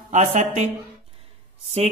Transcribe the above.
असत्य।